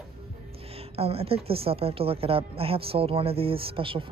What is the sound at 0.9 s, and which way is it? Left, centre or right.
Speech, right.